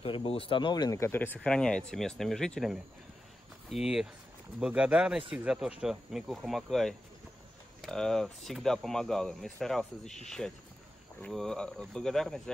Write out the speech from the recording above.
Который был установлен и который сохраняется местными жителями. И благодарность их за то, что Миклухо-Маклай всегда помогал им и старался защищать. Благодарность за